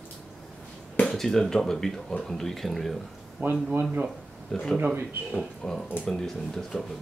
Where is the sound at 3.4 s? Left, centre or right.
Right.